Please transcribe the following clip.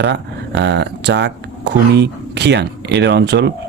চাক, খুমি, খিয়াং এদের অঞ্চল।